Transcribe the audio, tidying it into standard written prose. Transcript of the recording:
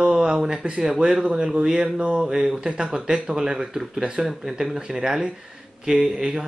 A una especie de acuerdo con el gobierno. ¿Ustedes están contentos con la reestructuración en términos generales que ellos